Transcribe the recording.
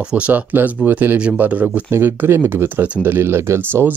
ራማፎሳ ለሕዝቡ በቴሌቪዥን ባደረጉት ንግግር የምግብ እጥረት እንደሌለ ገልጸው።